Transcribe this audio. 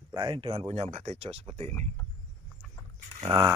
Lain dengan punya Mbah Tejo seperti ini. Nah.